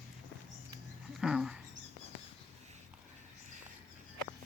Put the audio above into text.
อ้าว